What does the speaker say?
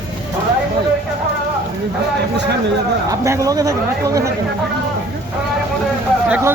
আপনি এক লগে থাকেন, এক লগে থাকেন, এক লগে।